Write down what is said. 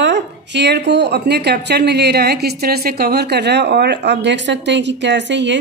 Hair को अपने capture में ले रहा है, किस तरह से कवर कर रहा है, और आप देख सकते हैं कि कैसे ये।